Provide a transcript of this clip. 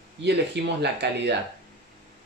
Y elegimos la calidad.